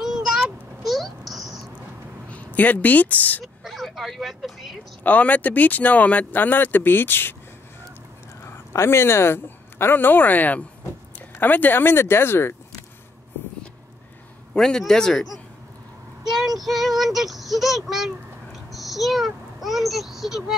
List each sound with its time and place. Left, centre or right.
0.0 s a sound: centre
2.2 s a woman's voice: left
3.6 s speech: centre
5.0 s speech: left
8.7 s speech: left
14.5 s speech: centre
16.3 s a child's voice: centre